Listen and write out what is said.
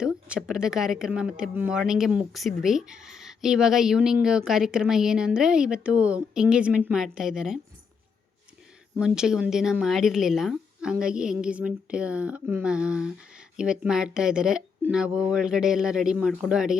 ಚಪ್ಪರದ ಕಾರ್ಯಕ್ರಮ ಮತ್ತು ಮಾರ್ನಿಂಗೇ ಮುಗಿಸಿದ್ವಿ. ಇವಾಗ ಈವ್ನಿಂಗ್ ಕಾರ್ಯಕ್ರಮ ಏನಂದರೆ ಇವತ್ತು ಎಂಗೇಜ್ಮೆಂಟ್ ಮಾಡ್ತಾಯಿದ್ದಾರೆ. ಮುಂಚೆಗೆ ಒಂದಿನ ಮಾಡಿರಲಿಲ್ಲ, ಹಂಗಾಗಿ ಎಂಗೇಜ್ಮೆಂಟ್ ಇವತ್ತು ಮಾಡ್ತಾಯಿದ್ದಾರೆ. ನಾವು ಒಳಗಡೆ ಎಲ್ಲ ರೆಡಿ ಮಾಡಿಕೊಂಡು ಅಡುಗೆ.